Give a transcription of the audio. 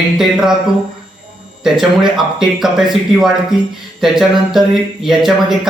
Maintain राहतो, त्याच्यामुळे Uptake capacity वाढती. त्याच्यानंतर याच्यामध्ये.